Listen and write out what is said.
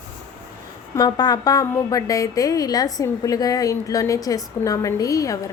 మా పాప అమ్ము బర్త్డే అయితే ఇలా సింపుల్గా ఇంట్లోనే చేసుకున్నామండి. ఎవరు.